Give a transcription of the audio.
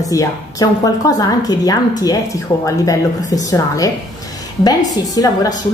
Che è un qualcosa anche di antietico a livello professionale, bensì si lavora.